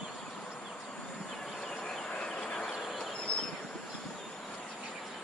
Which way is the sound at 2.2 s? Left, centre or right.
Centre.